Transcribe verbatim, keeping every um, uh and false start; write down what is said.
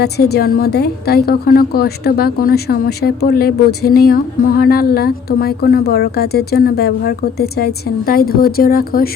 গাছের জন্ম দেয়। তাই কখনো কষ্ট বা কোনো সমস্যায় পড়লে বুঝে নিও, মহান আল্লাহ তোমায় কোনো বড় কাজের জন্য ব্যবহার করতে চাইছেন। তাই ধৈর্য রাখো।